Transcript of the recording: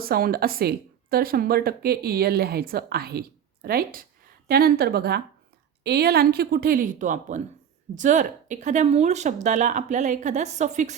Sound असेल तर 100% EL लिहायचं आहे, राईट? त्यानंतर बघा, AL आणखी कुठे लिहितो आपण? जर एखाद्या मूळ शब्दाला आपल्याला एखादा सफिक्स.